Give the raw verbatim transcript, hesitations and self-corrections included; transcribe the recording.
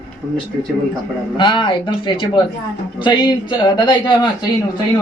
पूर्ण स्ट्रेचेबल कापड आपला. हा, एकदम स्ट्रेचेबल. चैन च- दादा इथं, हा, चैन चैन.